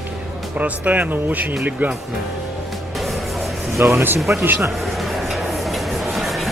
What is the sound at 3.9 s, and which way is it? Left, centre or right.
Speech, right.